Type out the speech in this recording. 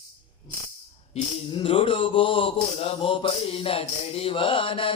ఇంద్రుడు గోకులము పైన జడివాన.